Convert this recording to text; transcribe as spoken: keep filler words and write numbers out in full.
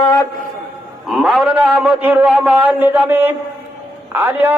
Maulana Motiur Rahman Nizami Alia.